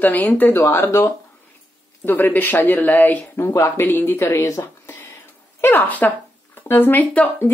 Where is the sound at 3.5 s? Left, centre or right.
Left.